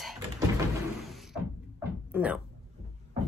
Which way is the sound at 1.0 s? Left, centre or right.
Centre.